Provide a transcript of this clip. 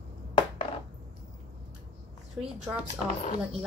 3 drops of ylang-ylang.